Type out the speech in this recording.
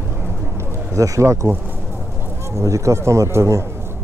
Ze szlaku. Będzie customer pewnie.